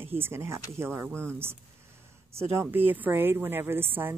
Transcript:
He's going to have to heal our wounds. So don't be afraid whenever the sun